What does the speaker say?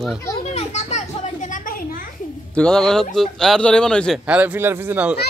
তুই কথা কথা আর জরিমানা হয়েছে। হ্যাঁ, ফিলার ফিসে না।